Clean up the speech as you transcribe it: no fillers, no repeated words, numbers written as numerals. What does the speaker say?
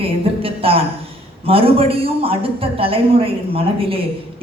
எதிர்க்கத்தான் மறுபடியும் அடுத்த தலைமுறையின் மனதிலே.